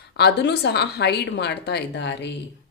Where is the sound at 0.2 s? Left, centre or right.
Left.